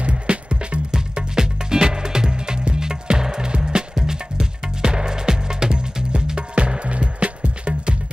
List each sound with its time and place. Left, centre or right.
0.0 s music: right
1.1 s music: right